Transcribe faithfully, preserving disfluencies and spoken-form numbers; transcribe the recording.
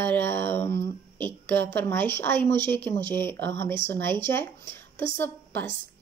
एक फरमाइश आई मुझे कि मुझे हमें सुनाई जाए, तो सब बस।